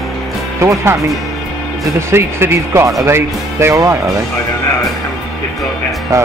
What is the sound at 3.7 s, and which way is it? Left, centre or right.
Speech, right.